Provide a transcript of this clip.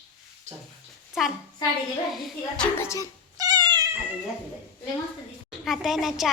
चाल. साडी लय भारी दिसती बरं का. चिंक चाल. लय मस्त दिसते. आता आहे ना.